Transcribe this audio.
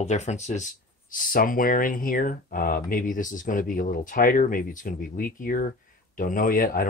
Differences somewhere in here. Maybe this is going to be a little tighter. Maybe it's going to be leakier. Don't know yet. I